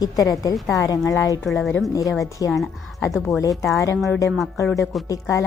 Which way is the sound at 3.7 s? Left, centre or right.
Left.